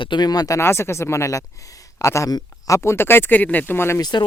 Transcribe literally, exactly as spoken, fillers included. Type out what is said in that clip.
तुम्ही म्हणताना असं कसं म्हणायलात, आता आपण तर काहीच करीत नाही. तुम्हाला मी सर्व.